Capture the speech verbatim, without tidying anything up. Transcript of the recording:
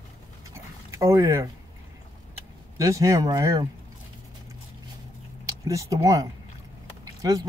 Oh yeah. This him right here. This is the one. This.